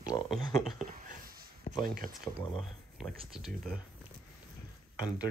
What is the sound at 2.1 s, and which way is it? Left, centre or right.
Speech, centre.